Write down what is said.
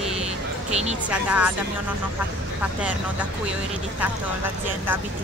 Che inizia da mio nonno paterno, da cui ho ereditato l'azienda.